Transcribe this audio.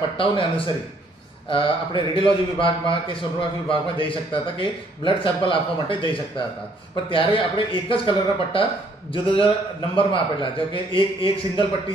પટ્ટાઓને અનુસરી આપણે રેડિયોલોજી વિભાગમાં કે સોનોગ્રાફી વિભાગમાં જઈ શકતા હતા કે બ્લડ સેમ્પલ આપવા માટે જઈ શકતા હતા. પણ ત્યારે આપણે એક જ કલરના પટ્ટા જુદા જુદા નંબરમાં આપેલા, જો કે એક સિંગલ પટ્ટી.